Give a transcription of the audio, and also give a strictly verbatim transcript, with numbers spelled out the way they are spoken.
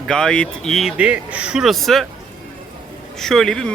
Gayet iyiydi. Şurası şöyle bir.